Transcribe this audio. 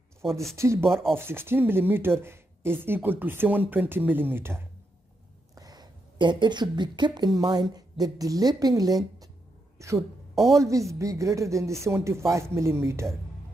for the steel bar of 16 millimeter is equal to 720 millimeter. And it should be kept in mind that the lapping length should always be greater than the 75 millimeter.